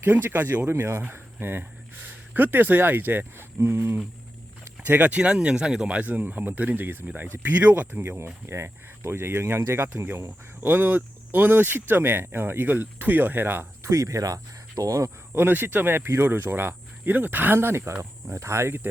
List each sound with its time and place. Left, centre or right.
0.0 s speech: right
0.7 s speech: right
4.9 s speech: right
10.7 s speech: right
13.9 s speech: right
15.3 s speech: right